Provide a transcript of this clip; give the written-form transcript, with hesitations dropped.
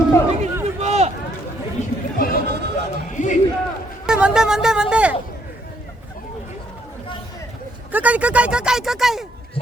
뭔데, 뭔데, 뭔데? 끝까지, 끝까지, 끝까지, 끝까지.